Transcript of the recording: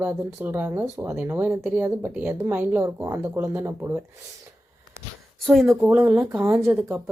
கூடாதுன்னு சொல்கிறாங்க. ஸோ அது என்னவோ எனக்கு தெரியாது. பட் எது மைண்டில் இருக்கோ அந்த கோலம் தான் நான் போடுவேன். ஸோ இந்த கோலம்லாம் காஞ்சதுக்கப்புறம்.